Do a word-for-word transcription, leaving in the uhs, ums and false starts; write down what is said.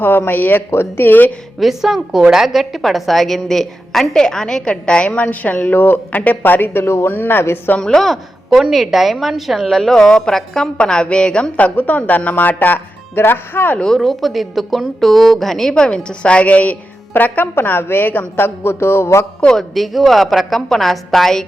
అయ్యే కొద్దీ విశ్వం కూడా గట్టిపడసాగింది. అంటే అనేక డైమెన్షన్లు, అంటే పరిధులు ఉన్న విశ్వంలో కొన్ని డైమెన్షన్లలో ప్రకంపన వేగం తగ్గుతోందన్నమాట. గ్రహాలు రూపుదిద్దుకుంటూ ఘనీభవించసాగాయి. ప్రకంపన వేగం తగ్గుతూ ఒక్కో దిగువ ప్రకంపన స్థాయి.